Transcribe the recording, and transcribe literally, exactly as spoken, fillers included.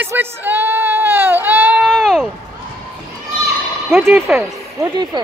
Switch. Oh, oh. Good defense. Good defense.